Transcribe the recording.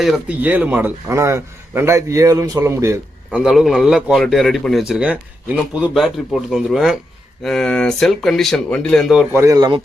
2007 model. ஆனால் 2007ன்னு சொல்ல முடியாது, அந்த அளவுக்கு நல்ல குவாலிட்டியாக ரெடி பண்ணி வச்சுருக்கேன். இன்னும் புது பேட்டரி போட்டு வந்துடுவேன். செல்ஃப் கண்டிஷன், வண்டியில் எந்த ஒரு குறையும் இல்லாமல்.